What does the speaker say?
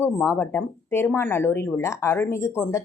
மாவட்டம் பெருமாநல்லூரில் உள்ள அருள்மிகு கொண்ட.